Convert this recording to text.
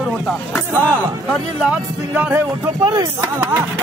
होता। अरे लाख श्रृंगार है ओठों पर।